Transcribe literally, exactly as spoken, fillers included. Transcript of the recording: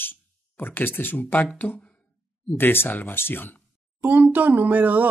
Porque este es un pacto de salvación. Punto número dos.